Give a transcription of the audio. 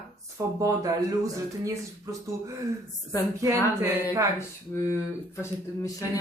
swoboda, luz, że ty nie jesteś po prostu spięty, tak. Jakimś, właśnie tym myśleniem.